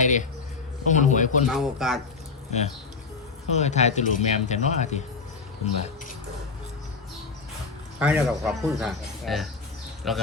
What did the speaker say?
ดิต้องหนหวยคน มาโอกาส เออ เฮ้ยทายตุลูแมมแต่เนาะอาทิคุณว่า ไปแล้วก็ขอบคุณค่ะ เออ เราก็